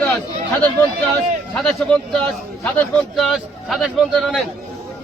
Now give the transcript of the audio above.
2750, 2750, 2750, 2750 আনেন।